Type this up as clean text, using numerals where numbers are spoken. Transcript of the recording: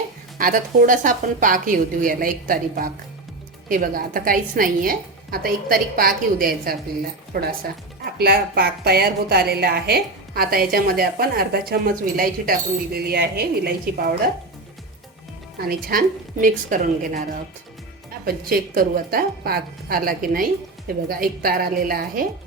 आता थोडासा आपण पाक येऊ देऊ याला, एक तारी पाक. हे बघा, आता काहीच नाही आहे. आता एक तारीख पाक येऊ द्यायचा आपल्याला थोडासा. आपला पाक तयार होत आलेला आहे. आता याच्यामध्ये आपण अर्धा चम्मच विलायची टाकून दिलेली आहे, विलायची पावडर, आणि छान मिक्स करून घेणार आहोत. आपण चेक करू आता पाक आला की नाही. हे बघा, एक तार आलेला आहे.